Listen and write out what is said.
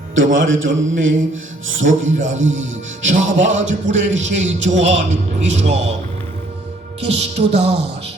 তোমার জন্যে সগির আলী, শাহবাজপুরের সেই জোয়ান কৃষক কেষ্ট দাস।